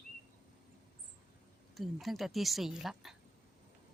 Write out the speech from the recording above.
ตื่นตั้งแต่ตี 4ละ